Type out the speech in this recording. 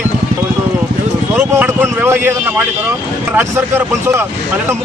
ಒಂದು ಸ್ವರೂಪ ಮಾಡ್ಕೊಂಡು ವ್ಯವಹಾರ ಅದನ್ನು ಮಾಡಿದರು. ರಾಜ್ಯ ಸರ್ಕಾರ ಬಂಧಿಸೋ ಅಲ್ಲಿನ.